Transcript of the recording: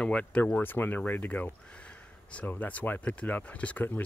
What they're worth when they're ready to go. So that's why I picked it up. I just couldn't resist.